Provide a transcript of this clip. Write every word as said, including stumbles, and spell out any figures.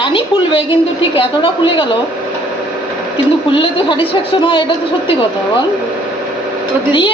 জানি ফুলবে, কিন্তু ঠিক এতটা ফুলে গেল। কিন্তু ফুললে তো স্যাটিসফ্যাকশন হয়, এটা তো সত্যি কথা বল। দিয়ে।